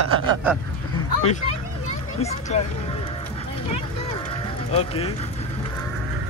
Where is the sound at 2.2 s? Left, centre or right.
Centre.